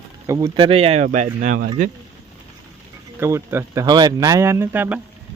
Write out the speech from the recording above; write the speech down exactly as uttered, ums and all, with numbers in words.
કબૂતર આવ્યા બહાર નાવા છે. કબૂતર તો હવારે નાયા નતા બા.